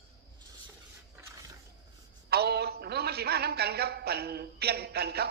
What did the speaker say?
เอาเมื่อมันสิมานำกันครับ ปันเพี้ยนกันครับ